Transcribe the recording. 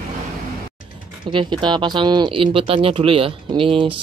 Oke, kita pasang inputannya dulu ya. Ini.